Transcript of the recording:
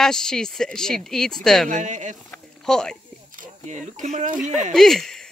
She eats them. Yeah, look camera here.